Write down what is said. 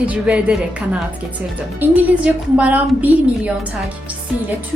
Tecrübe ederek kanaat getirdim. İngilizce Kumbaram 1 milyon takipçisiyle.